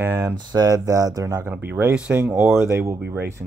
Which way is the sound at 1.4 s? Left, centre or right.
Right.